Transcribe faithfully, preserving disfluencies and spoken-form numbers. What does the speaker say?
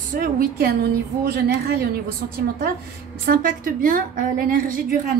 Ce week-end, au niveau général et au niveau sentimental, ça impacte bien euh, l'énergie d'Uranus.